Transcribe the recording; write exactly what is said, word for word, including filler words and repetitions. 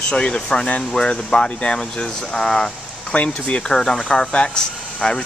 Show you the front end where the body damage is uh, claimed to be occurred on the Carfax. Uh, everything.